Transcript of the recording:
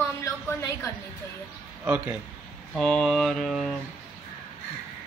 हम लोग को नहीं करनी चाहिए। ओके, और।